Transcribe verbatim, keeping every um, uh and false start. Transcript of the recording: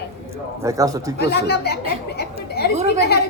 ভাই, কাজটা ঠিক করছে। গ্রুপের।